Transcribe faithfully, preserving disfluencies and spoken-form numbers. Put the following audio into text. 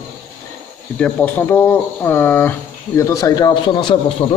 এতিয়া প্ৰশ্নটো ইয়াতে চাৰিটা অপশ্যন আছে প্ৰশ্নটোত।